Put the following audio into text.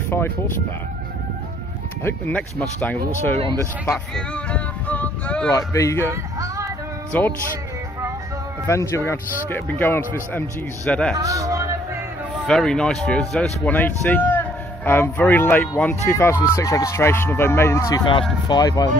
5 horsepower. I think the next Mustang is also on this platform. Right, the Dodge Avenger, we're going to skip and go on to this MG ZS. Very nice view, ZS 180. Very late one, 2006 registration, although made in 2005. I